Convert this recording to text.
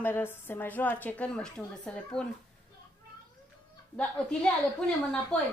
Cameră să se mai joace, că nu mai știu unde să le pun. Da, Otilia, le punem înapoi.